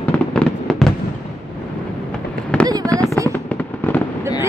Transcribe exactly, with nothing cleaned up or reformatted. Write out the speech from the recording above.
Itu di mana sih? The